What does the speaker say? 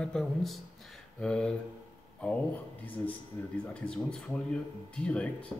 Bei uns auch diese Adhäsionsfolie direkt